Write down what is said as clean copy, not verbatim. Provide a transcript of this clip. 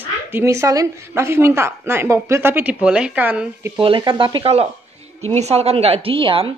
Dimisalin Rafif minta naik mobil tapi dibolehkan, tapi kalau dimisalkan nggak diam,